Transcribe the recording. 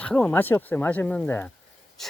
차가우면 맛이 없어요. 맛이 없는데.